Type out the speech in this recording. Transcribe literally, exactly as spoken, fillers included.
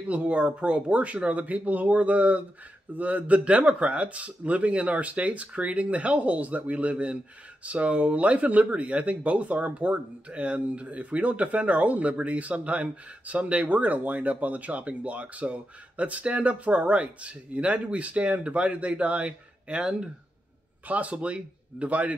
Who are pro-abortion are the people who are the, the, the Democrats living in our states, creating the hellholes that we live in. So life and liberty, I think both are important. And if we don't defend our own liberty, sometime, someday we're gonna wind up on the chopping block. So let's stand up for our rights. United we stand, divided they die, and possibly divided.